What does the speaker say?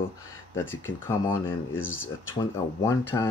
that you can come on and is a one-time.